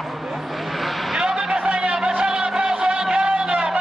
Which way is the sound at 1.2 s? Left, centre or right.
Right.